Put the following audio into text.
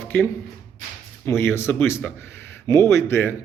Мої особисто. Мова йде.